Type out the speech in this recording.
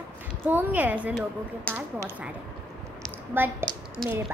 होंगे वैसे लोगों के पास बहुत सारे, बट मेरे पास।